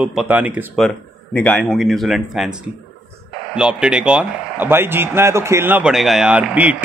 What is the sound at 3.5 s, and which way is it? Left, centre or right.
Speech, centre.